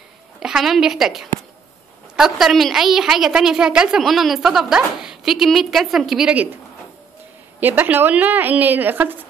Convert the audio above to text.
الحمام بيحتاجها أكتر من اي حاجة تانية فيها كالسيوم. قلنا ان الصدف ده فيه كمية كالسيوم كبيرة جدا. يبقى إحنا قلنا ان خلطه.